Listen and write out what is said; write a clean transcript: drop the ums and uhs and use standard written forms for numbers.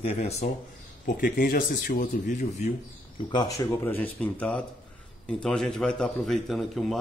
Intervenção, porque quem já assistiu outro vídeo viu que o carro chegou pra gente pintado. Então a gente vai estar aproveitando aqui o